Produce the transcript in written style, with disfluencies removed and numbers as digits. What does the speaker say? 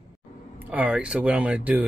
Alright, so what I'm going to do